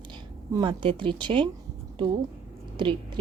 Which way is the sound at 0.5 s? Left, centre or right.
Centre.